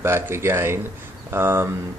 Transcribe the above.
Back again.